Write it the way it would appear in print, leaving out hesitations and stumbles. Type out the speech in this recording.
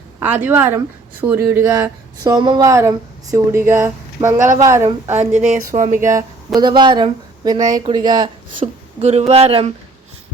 ఆదివారం సూర్యుడిగా, సోమవారం శివుడిగా, మంగళవారం ఆంజనేయ స్వామిగా, బుధవారం వినాయకుడిగా, గురువారం.